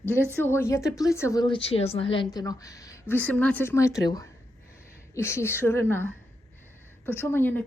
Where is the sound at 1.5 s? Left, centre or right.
Left.